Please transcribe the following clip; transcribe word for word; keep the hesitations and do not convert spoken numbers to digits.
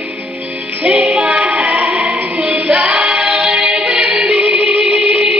Take my hand and fly away with me.